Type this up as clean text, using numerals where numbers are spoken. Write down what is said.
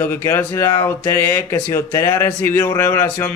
Lo que quiero decirle a ustedes es que si ustedes han recibido revelación.